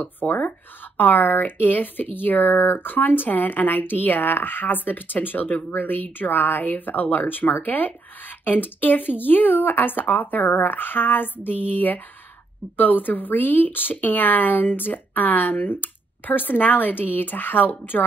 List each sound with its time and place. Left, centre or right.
0.0 s a woman's voice: left